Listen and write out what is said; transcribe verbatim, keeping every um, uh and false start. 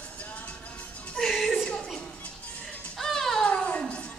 Und.